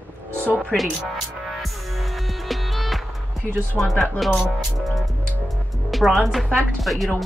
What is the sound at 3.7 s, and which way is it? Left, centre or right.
Speech, centre.